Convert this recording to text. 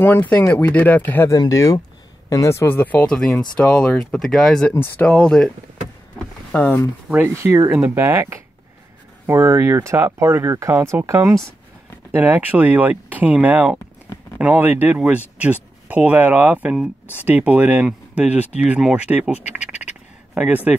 One thing that we did have to have them do, and this was the fault of the installers, but the guys that installed it, right here in the back, where your top part of your console comes, it actually like came out, and all they did was just pull that off and staple it in. They just used more staples. I guess they